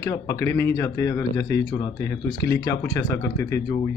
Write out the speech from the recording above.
क्या पकड़े नहीं जाते अगर जैसे ही चुराते हैं, तो इसके लिए क्या कुछ ऐसा करते थे जो?